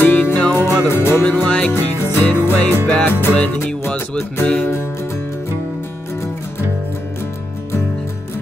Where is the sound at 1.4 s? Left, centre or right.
Left.